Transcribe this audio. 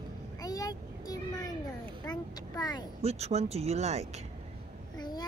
I like the mono pie. Which one do you like? I